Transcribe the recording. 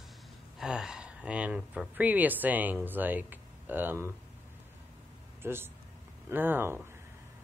And for previous things, like, just, no.